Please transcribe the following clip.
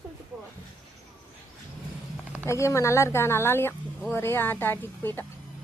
ரகியம்மா நல்லா இருக்கா? நல்லா இல்லையா? ஒரே ஆட்டை ஆட்டிட்டு போயிட்டான்.